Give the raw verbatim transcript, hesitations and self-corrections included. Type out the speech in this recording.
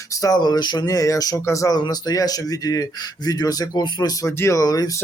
Ставили, що ні, я що казали в настоящем відео, відео з якого устройства делали, і все.